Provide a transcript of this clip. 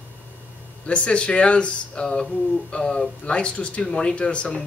Let's say Shreyans, who likes to still monitor some